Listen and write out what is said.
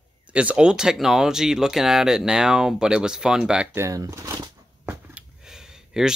It's old technology looking at it now, but it was fun back then. Here's